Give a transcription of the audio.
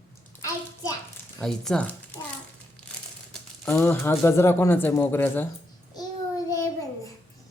आईचा. आईचा. हा गजरा कोणाचा आहे मोगऱ्याचा?